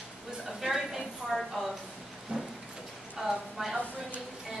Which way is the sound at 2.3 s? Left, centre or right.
Right.